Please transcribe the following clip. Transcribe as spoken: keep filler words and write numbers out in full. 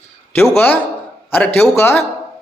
ठेवू का? अरे ठेवू का?